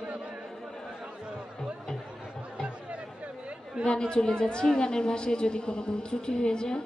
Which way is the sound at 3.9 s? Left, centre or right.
Left.